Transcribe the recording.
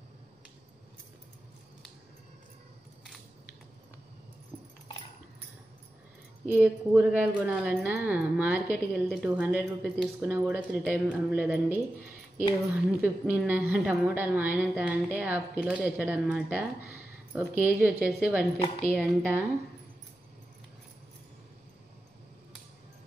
ఏ కూరగాయలు కొనాలన్నా మార్కెట్కి వెళ్తే 200 రూపీస్ తీసుకున్నా కూడా 3 టైమ్ లేదండి. ఇది 150. నిన్న టమోటాలు మా ఆయన ఎంత అంటే హాఫ్ కిలో తెచ్చాడనమాట. ఒక కేజీ వచ్చేసి 150 అంట.